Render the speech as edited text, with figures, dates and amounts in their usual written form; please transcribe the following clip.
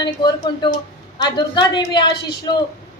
కోరుకుంటూ ఆ దుర్గాదేవి ఆశీస్సులు.